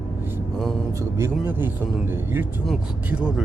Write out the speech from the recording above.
제가 미금역에 있었는데 1.9km를